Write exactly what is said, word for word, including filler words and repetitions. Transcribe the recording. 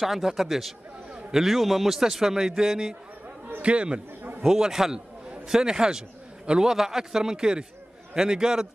عندها قداش. اليوم مستشفى ميداني كامل هو الحل. ثاني حاجة، الوضع أكثر من كارثي، يعني قارد.